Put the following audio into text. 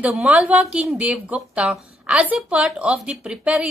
The Malwa king Devgupta, as a part of the preparation.